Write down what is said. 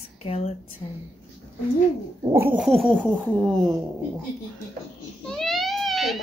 Skeleton. Ooh.